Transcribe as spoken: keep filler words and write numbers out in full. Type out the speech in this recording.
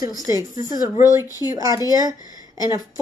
Sticks. This is a really cute idea and a